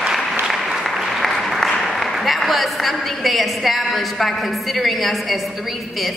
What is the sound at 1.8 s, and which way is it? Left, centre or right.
A woman's voice, centre.